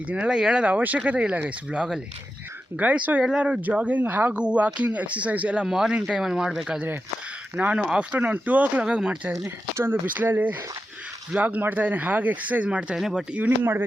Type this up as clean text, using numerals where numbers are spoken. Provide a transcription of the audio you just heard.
ಇದನ್ನೆಲ್ಲ ಹೇಳೋದು ಅವಶ್ಯಕತೆ ಇಲ್ಲ ಗೈಸ್ ವ್ಲಾಗಲ್ಲಿ. ಗೈಸು, ಎಲ್ಲರೂ ಜಾಗಿಂಗ್ ಹಾಗೂ ವಾಕಿಂಗ್ ಎಕ್ಸಸೈಸ್ ಎಲ್ಲ ಮಾರ್ನಿಂಗ್ ಟೈಮಲ್ಲಿ ಮಾಡಬೇಕಾದ್ರೆ ನಾನು ಆಫ್ಟರ್ನೂನ್ 2 ಓ ಕ್ಲಾಕಾಗಿ ಮಾಡ್ತಾಯಿದ್ದೀನಿ. ಅಷ್ಟೊಂದು ಬಿಸಿಲಲ್ಲಿ ವ್ಲಾಗ್ ಮಾಡ್ತಾಯಿದ್ದೀನಿ, ಹಾಗೆ ಎಕ್ಸಸೈಸ್ ಮಾಡ್ತಾಯಿದ್ದೀನಿ. ಬಟ್ ಈವ್ನಿಂಗ್ ಮಾಡಬೇಕು.